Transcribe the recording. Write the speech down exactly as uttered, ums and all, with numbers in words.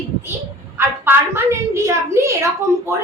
দিন। আর পার্মানেন্টলি আপনি এরকম করে।